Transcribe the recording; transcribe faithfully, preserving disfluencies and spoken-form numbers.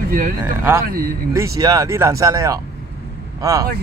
啊，你是啊？你南山的哦？啊。